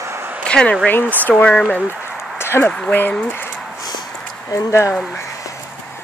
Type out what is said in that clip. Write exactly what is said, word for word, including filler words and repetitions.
Kind of rainstorm and ton of wind. And um,